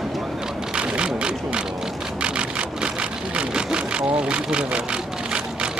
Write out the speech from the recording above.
아, 어디서 내가.